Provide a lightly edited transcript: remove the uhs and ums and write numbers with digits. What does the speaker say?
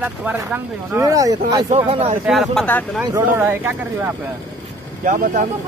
तुम्हारे जान रही हो ना, इतना ही शौक है ना, यार पता रोड है, क्या कर रही हो यहाँ पे? क्या बताऊं?